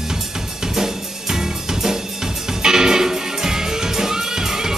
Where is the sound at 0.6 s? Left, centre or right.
Centre.